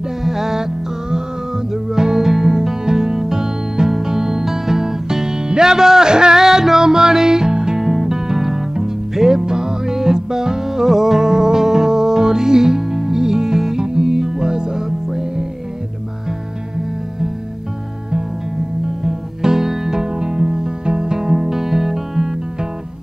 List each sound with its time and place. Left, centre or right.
0.2 s music: centre
6.4 s music: centre
9.5 s music: right
14.9 s music: centre
19.4 s music: centre
21.3 s music: centre